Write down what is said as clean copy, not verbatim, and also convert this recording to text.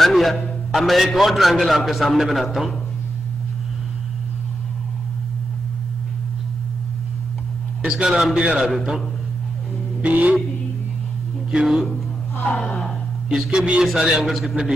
लिया। अब मैं एक और ट्रायंगल आपके सामने बनाता हूं, इसका नाम भी करा देता हूं PQ। इसके भी ये सारे एंगल्स कितने?